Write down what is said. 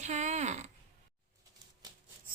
ค่ะ